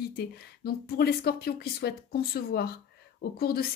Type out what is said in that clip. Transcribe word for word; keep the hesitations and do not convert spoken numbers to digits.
Donc pour les scorpions qui souhaitent concevoir au cours de ces